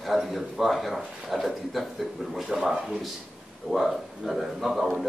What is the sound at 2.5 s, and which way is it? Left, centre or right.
Speech, centre.